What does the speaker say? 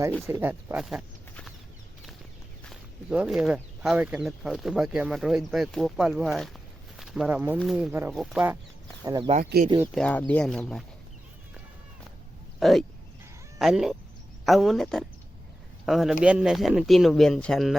આવી છે આજ પાછા. જોવી હવે ફાવે કે નથી ફાવતું. બાકી અમારા રોહિતભાઈ, ગોપાલભાઈ, મારા મમ્મી, મારા પપ્પા અને બાકી રહ્યું તે આ બેન અમારે. અય હાલ ને આવું ને તારે. અમારા બેનને છે ને ટીનું બેન છે.